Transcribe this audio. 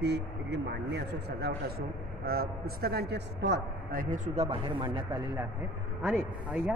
इथली मांडणी असो, सजावट असो, पुस्तकांचे स्टॉल हे सुद्धा बाहेर मांडण्यात आलेले आहे. आणि ह्या.